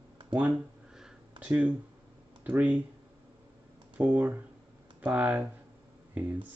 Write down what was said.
1, 2, 3, 4, 5, and